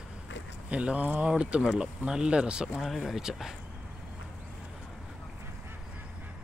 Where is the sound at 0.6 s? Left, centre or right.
Right.